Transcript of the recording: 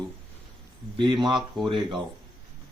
Bima Koregaon.